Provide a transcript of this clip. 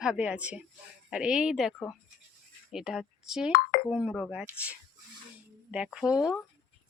ভাবে আছে। আর এই দেখো, এটা হচ্ছে কুমড়ো গাছ, দেখো।